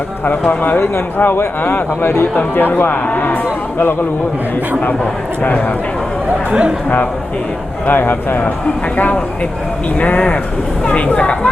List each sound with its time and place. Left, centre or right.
0.3 s speech: left
0.8 s speech: left
2.6 s speech: left
5.4 s speech: left
6.5 s speech: right
7.9 s speech: left
10.0 s speech: left